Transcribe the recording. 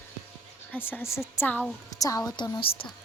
असं असं चावतो नुसतं.